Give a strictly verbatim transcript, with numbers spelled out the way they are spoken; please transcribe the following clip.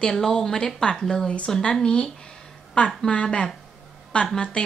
ตียนโล่งไม่ได้ปัดเลย ส่วนด้านนี้ ปัดมาแบบ ปัดมาเต็ม